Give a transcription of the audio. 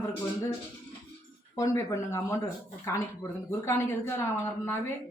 நம்பருக்கு வந்து ஃபோன்பே பண்ணுங்க, அமௌண்ட்டு காணிக்கை போடுங்க. குரு காணிக்கை எதுக்காக நாங்கள் வாங்குறோம்னாவே.